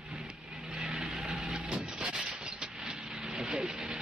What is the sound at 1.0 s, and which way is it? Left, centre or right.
Vehicle, centre.